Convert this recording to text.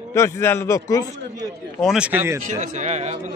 459 13 47.